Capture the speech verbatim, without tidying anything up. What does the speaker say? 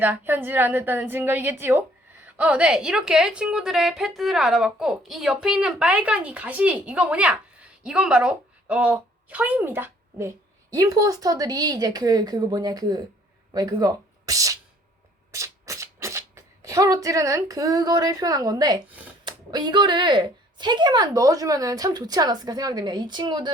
현질을 안 했다는 증거이겠지요? 어, 네. 이렇게 친구들의 펫들을 알아봤고, 이 옆에 있는 빨간 이 가시, 이거 뭐냐? 이건 바로, 어, 혀입니다. 네. impostor들이 이제 그, 그거 뭐냐, 그, 왜 그거, 푸식, 푸식, 푸식, 푸식, 혀로 찌르는 그거를 표현한 건데, 어, 이거를 세 개만 넣어주면은 참 좋지 않았을까 생각됩니다. 이 친구들.